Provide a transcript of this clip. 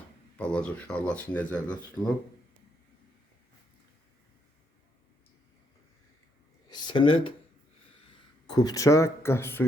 Balaca uşaqlar üçün nəzərdə tutulub. Sənəd kupça, qaz suyu.